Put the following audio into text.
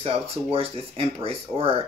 Towards this Empress, or